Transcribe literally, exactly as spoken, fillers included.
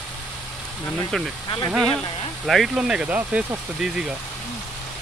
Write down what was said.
మీరు నుంచోండి. లైట్లు ఉన్నాయి కదా, ఫేస్ వస్తుంది ఈజీగా.